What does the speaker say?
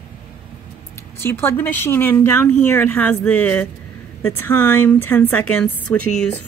So you plug the machine in. Down here it has the time, 10 seconds, which you use.